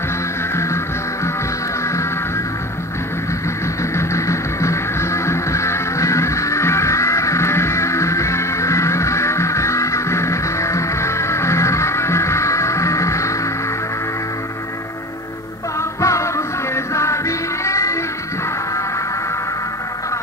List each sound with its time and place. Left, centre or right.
1.9 s music: left
3.9 s music: left
16.0 s music: left